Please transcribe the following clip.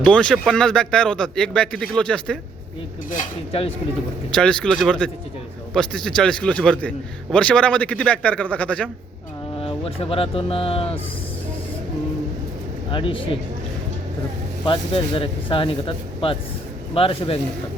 250 bag तयार होतात. एक बॅग किती किलोची असते? एक बॅग ती 40 किलोची भरते. 40 किलोची भरते. 35 ते 40, हो. 35 ते 40 किलोची भरते. वर्षभरामध्ये किती बॅग तयार करता खताच्या? वर्षभरातून 250 तर पाच बॅग जरा की सहा निघतात, पाच 1200 बॅग निघतात.